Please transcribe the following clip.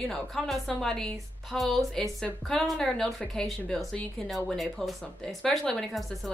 comment on somebody's post is to cut on their notification bell so you can know when they post something, especially when it comes to